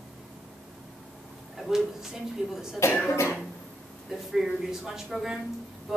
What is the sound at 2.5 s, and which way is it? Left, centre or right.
Speech, centre.